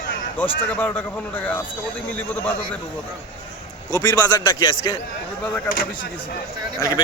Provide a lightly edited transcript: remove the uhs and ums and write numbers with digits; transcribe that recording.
10 টাকা, 12 টাকা, 15 টাকা। আজকে বোধহয় মিলি বোধ বাজার যাবো বোধ। কপির বাজারটা কি আজকে? কপির বাজার কালকে বেশি গেছিল। কালকে।